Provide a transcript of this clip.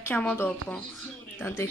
Chiamo dopo. Tanto.